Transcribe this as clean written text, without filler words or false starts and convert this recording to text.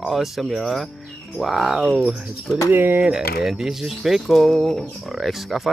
Awesome, yeah. Wow, let's put it in. And then this is Beko or excavator.